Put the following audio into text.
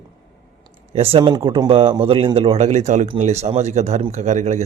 ಎಸ್ಎಂಎನ್ ಕುಟುಂಬ ಮೊದಲಿನಿಂದಲೂ ಹಡಗಲಿ ತಾಲೂಕಿನಲ್ಲಿ ಸಾಮಾಜಿಕ, ಧಾರ್ಮಿಕ ಕಾರ್ಯಗಳಿಗೆ.